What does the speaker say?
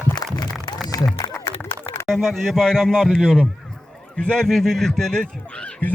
İyi bayramlar diliyorum. Güzel bir birliktelik.